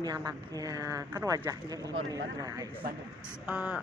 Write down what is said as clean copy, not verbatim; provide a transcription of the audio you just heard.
Ini anaknya, kan wajahnya ini guys.